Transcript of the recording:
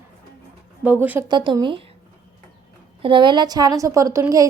बघू शकता तुम्ही, रव्याला छान असं परतून घ्यायचं.